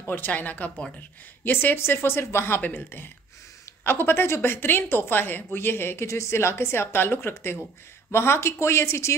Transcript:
और चाइना का बॉर्डर। ये सेब सिर्फ और सिर्फ वहाँ पे मिलते हैं। आपको पता है जो बेहतरीन तोहफ़ा है वो ये है कि जो इस इलाके से आप ताल्लुक़ रखते हो वहाँ की कोई ऐसी चीज़।